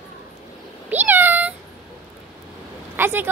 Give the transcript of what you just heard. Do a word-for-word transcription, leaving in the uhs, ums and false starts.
Bina! How's it going?